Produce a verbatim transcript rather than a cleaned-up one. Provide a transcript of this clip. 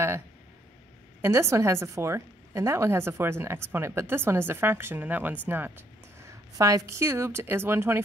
Uh, and this one has a four, and that one has a four as an exponent, but this one is a fraction, and that one's not. five cubed is one twenty-four.